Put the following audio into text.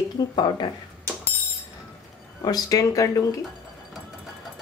Baking powder और strain कर लूँगी।